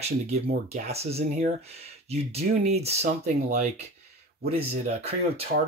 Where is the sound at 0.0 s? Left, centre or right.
Right.